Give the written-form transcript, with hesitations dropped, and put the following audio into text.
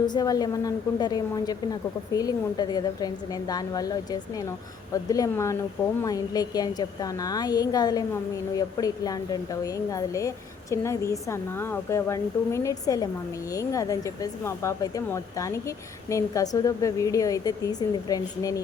చూసే వాళ్ళు ఏమన్నా అనుకుంటారేమో అని చెప్పి నాకు ఒక ఫీలింగ్ ఉంటుంది కదా ఫ్రెండ్స్. నేను దానివల్ల వచ్చేసి నేను వద్దులేమ్మా నువ్వు పోమ్మా ఇంట్లోకి అని చెప్తానా. ఏం కాదులే మమ్మీ, నువ్వు ఎప్పుడు ఇట్లా అంటుంటావు, ఏం కాదులే చిన్నగా తీసానా, ఒక 1-2 మినిట్సేలే మమ్మీ, ఏం కాదని చెప్పేసి మా పాప అయితే మొత్తానికి నేను కసుదొబ్బే వీడియో అయితే తీసింది ఫ్రెండ్స్. నేను.